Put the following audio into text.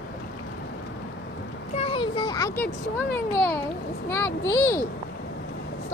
Guys, I could swim in there. It's not deep.